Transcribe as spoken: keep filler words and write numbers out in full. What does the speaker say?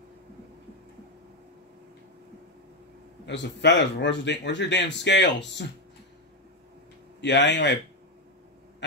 There's the feathers. Where's the where's your damn scales? Yeah, anyway.